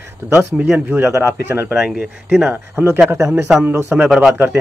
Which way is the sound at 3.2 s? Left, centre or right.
Centre.